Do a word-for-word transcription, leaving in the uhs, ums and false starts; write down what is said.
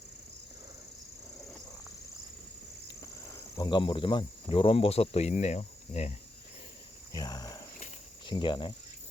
뭔가 모르지만 요런 버섯도 있네요. 네. 이야, 신기하네.